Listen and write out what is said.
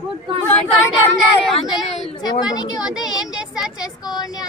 చెప్పడానికి వద్దు, ఏం చేస్తారు చేసుకోండి.